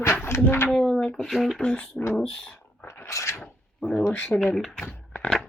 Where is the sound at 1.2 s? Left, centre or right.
Centre.